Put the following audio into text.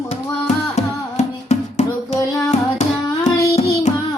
આવે, મૃગલા જાણી.